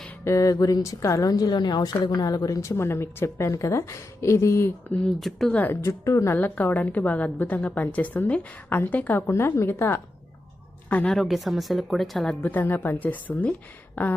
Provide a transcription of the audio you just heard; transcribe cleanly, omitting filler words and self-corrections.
గురించి, కలోంజీలోని ఔషధ గుణాల గురించి మొన్న మీకు చెప్పాను కదా. ఇది జుట్టు నల్లగా కావడానికి బాగా అద్భుతంగా పనిచేస్తుంది. అంతేకాకుండా మిగతా అనారోగ్య సమస్యలకు కూడా చాలా అద్భుతంగా పనిచేస్తుంది.